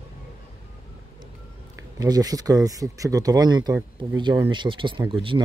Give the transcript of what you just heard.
Na razie wszystko jest w przygotowaniu, tak jak powiedziałem, jeszcze jest wczesna godzina.